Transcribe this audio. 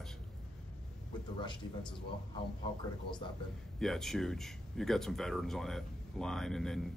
With the rush defense as well, how critical has that been? Yeah, it's huge. You got some veterans on that line, and then